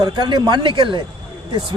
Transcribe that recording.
सरकारने मान्य केलेले आहेत ते.